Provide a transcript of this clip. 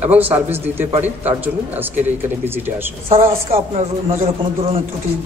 এবং সার্ভিস দিতে পারি, তার জন্য আজকের এখানে ভিজিটে আসা। স্যার, আজকে আপনার নজরে কোনো ধরনের ত্রুটি?